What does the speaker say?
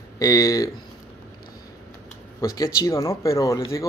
Pues qué chido, ¿no? Pero les digo,